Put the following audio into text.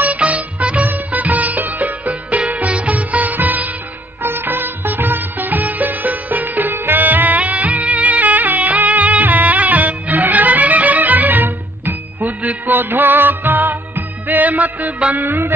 खुद को धोखा दे मत बंदे।